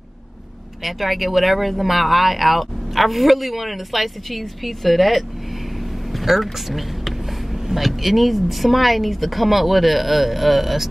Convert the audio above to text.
After I get whatever is in my eye out, I really wanted a slice of cheese pizza. That irks me. Like, somebody needs to come up with a